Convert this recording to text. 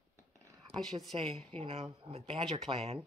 I should say, you know, the Badger Clan.